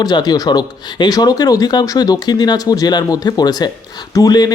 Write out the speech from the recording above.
জাতীয় সড়ক। এই সড়কের অধিকাংশই দক্ষিণ দিনাজপুর জেলার মধ্যে পড়েছে। 2 লেন।